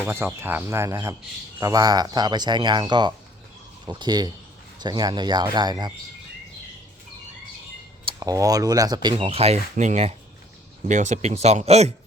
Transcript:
มาสอบถามได้นะครับ แต่ว่าถ้าเอาไปใช้งานก็ โอเค ใช้งานยาวๆได้นะครับ อ๋อ รู้แล้วสปริงของใคร นี่ไง เบลสปริงซอง เอ้ย